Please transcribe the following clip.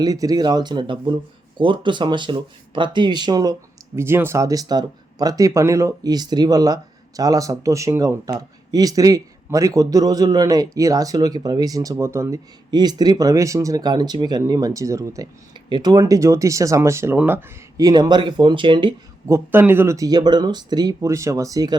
మళ్ళీ తిరిగి రావాల్సిన డబ్బులు, కోర్టు సమస్యలు, ప్రతి విషయంలో విజయం సాధిస్తారు. ప్రతి పనిలో ఈ స్త్రీ వల్ల చాలా సంతోషంగా ఉంటారు. ఈ స్త్రీ మరి కొద్ది రోజుల్లోనే ఈ రాశిలోకి ప్రవేశించబోతోంది. ఈ స్త్రీ ప్రవేశించిన కానించి మీకు అన్నీ మంచి జరుగుతాయి. ఎటువంటి జ్యోతిష్య సమస్యలు ఉన్నా ఈ నెంబర్కి ఫోన్ చేయండి. గుప్త నిధులు తీయబడను. స్త్రీ పురుష వశీకరణ.